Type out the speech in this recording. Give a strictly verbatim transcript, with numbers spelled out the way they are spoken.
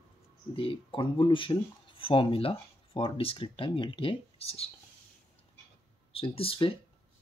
The convolution formula for discrete time L T I system. So in this way.